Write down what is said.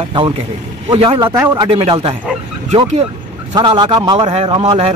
town कह रहे हैं, वो यहाँ लाता है और अड्डे में डालता है, जो कि सारा इलाका मावर है, रामाल है,